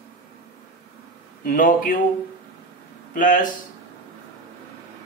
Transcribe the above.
9q plus।